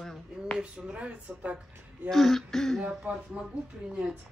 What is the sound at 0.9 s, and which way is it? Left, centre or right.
Speech, right.